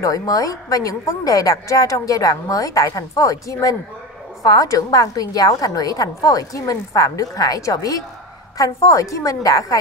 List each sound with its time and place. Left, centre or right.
0.0 s a woman's voice: left